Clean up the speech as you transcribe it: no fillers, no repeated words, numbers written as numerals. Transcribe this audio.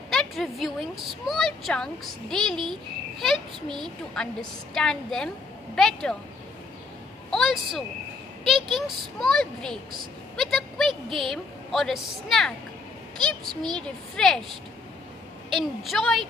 that reviewing small chunks daily helps me to understand them better. Also, taking small breaks with a quick game or a snack keeps me refreshed. Enjoy.